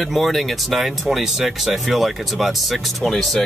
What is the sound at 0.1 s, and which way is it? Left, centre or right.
Speech, centre.